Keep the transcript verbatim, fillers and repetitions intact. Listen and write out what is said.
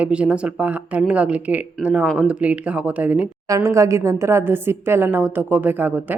ಬೀಜನ ಸ್ವಲ್ಪ ತಣ್ಣಗಾಗಲಿಕ್ಕೆ ನಾನು ಒಂದು ಪ್ಲೇಟ್ಗೆ ಹಾಕೋತಾ ಇದ್ದೀನಿ. ತಣ್ಣಗಾಗಿದ ನಂತರ ಅದು ಸಿಪ್ಪೆ ಎಲ್ಲ ನಾವು ತಗೋಬೇಕಾಗುತ್ತೆ.